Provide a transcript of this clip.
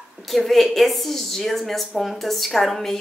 Quer ver? Esses dias minhas pontas ficaram meio